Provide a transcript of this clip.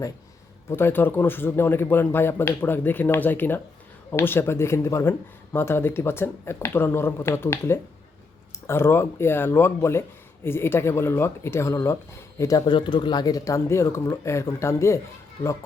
নাই, প্রতারিত হওয়ার কোনো সুযোগ নেই। অনেকে বলেন ভাই আপনাদের প্রোডাক্ট দেখে নেওয়া যায় কিনা, অবশ্যই আপনারা দেখে নিতে পারবেন। মাথাটা দেখতে পাচ্ছেন কতটা নরম, কতটা তুলতুলে। আর লক বলে, এই যে এটাকে বলে লক, এটা হলো লক। এটা আপনার যতটুকু লাগে এটা টান দিয়ে এরকম এরকম টান দিয়ে লক।